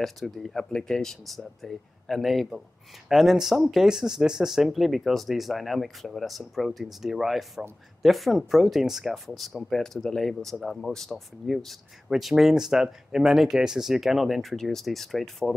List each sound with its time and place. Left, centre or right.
0.0 s speech: centre